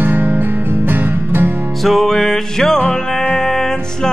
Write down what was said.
So where's your landslide?